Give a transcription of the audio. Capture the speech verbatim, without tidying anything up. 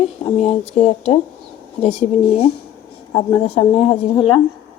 আমি আজকে একটা রেসিপি নিয়ে আপনাদের সামনে হাজির হলাম।